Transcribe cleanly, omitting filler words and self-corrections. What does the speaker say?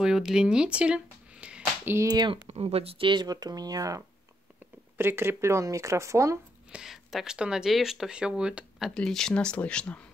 Удлинитель. И вот здесь вот у меня прикреплен микрофон. Так что надеюсь, что все будет отлично слышно.